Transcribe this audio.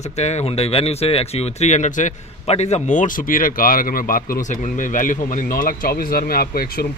सकते हैं Hyundai venue से, XUV 300 से, but is a more superior car। अगर मैं बात करूं सेगमेंट में, value for money 9,24,000 में आपको एक शोरूम।